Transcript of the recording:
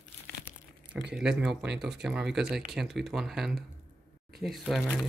Okay, let me open it off camera because I can't with one hand. Okay, so I managed.